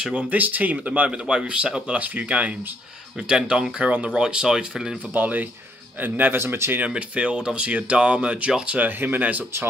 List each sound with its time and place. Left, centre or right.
0.0 s speech: right
0.3 s speech: right
3.2 s speech: centre
5.1 s speech: right
6.4 s speech: right
6.9 s speech: right
8.6 s speech: right